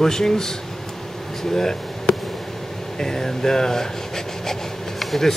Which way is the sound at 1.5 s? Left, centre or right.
Centre.